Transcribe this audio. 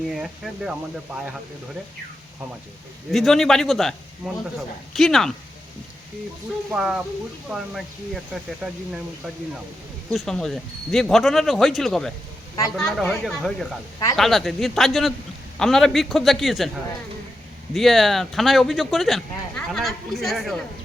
নিয়ে এসে দিয়ে আমাদের পায়ে হাতে ধরে ক্ষমা চেয়েছে। দিদনি বাড়ি কোথায়? মন্তেশ্বর। কি নাম? কি পুষ্পা, পুষ্পা না কি একটা চ্যাটার্জি না মুখার্জি নাম। পুষ্পা মুখার্জি। দিয়ে ঘটনাটা হয়েছিল কবে? ঘটনাটা হয়েছে কাল। কাল রাতে। দিয়ে তার জন্য আপনারা বিক্ষোভ দেখিয়েছেন, দিয়ে থানায় অভিযোগ করেছেন? থানায় পুলিশ এসেছিল।